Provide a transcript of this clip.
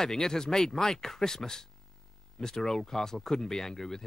It has made my Christmas. Mr. Oldcastle couldn't be angry with him.